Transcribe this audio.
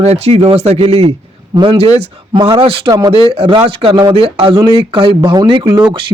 व्यवस्था केली. म्हणजेच महाराष्ट्रामध्ये राजकारणामध्ये अजूनही काही भावनिक लोक.